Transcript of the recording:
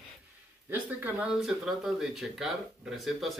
Este canal se trata de checar recetas.